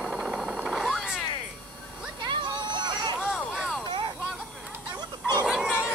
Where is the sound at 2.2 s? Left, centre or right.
Right.